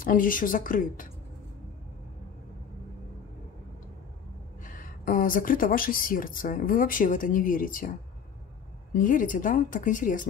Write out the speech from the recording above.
Он еще закрыт. Закрыто ваше сердце. Вы вообще в это не верите. Не верите, да? Так интересно.